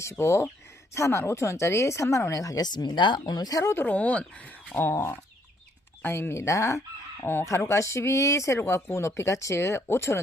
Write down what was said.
15, 45,000원짜리 30,000원에 가겠습니다. 오늘 새로 들어온 아입니다. 가로가 12, 세로가 9, 높이가 7, 5,000원.